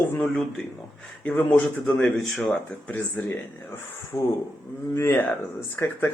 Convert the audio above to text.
Людину. І ви можете до неї відчувати презрение. Фу, мерзость, как так.